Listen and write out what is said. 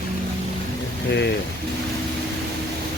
โอเค